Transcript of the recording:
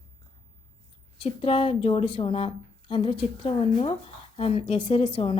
ಚಿತ್ರ ಜೋಡಿಸೋಣ, ಅಂದರೆ ಚಿತ್ರವನ್ನು ಹೆಸರಿಸೋಣ.